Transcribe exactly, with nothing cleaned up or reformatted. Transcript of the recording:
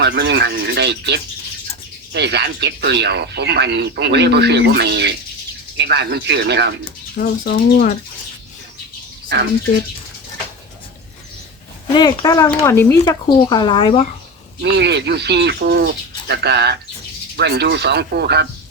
วดมันยังหันได้เจ็ด ได้สามเจ็ดตัวเดียว ผมหันผมก็เลยบ่ซื้อผมให้ ในบ้านมันซื้อไหมครับ เราสองงวด สามเจ็ด เลขแต่ละงวดนี่มีจักคู่ค่ะหลายบ่ มีเลขอยู่สี่คู่แล้วก็ เบิ้ลอยู่สองคู่ครับ